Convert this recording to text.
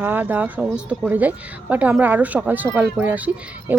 খাওয়া দাওয়া সমস্ত করে যাই, বাট আমরা আরও সকাল সকাল করে আসি।